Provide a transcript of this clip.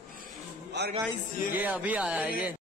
और गाइस ये अभी आया है ये।